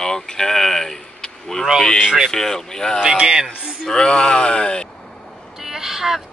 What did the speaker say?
Okay. We're being Road trip filmed. Yeah. Begins. Right. Do you have